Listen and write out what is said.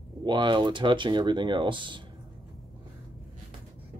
While attaching everything else.